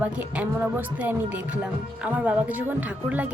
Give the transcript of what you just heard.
বাবাকে এমন অবস্থায় আমি দেখলাম। আমার বাবাকে যখন ঠাকুর লাগে।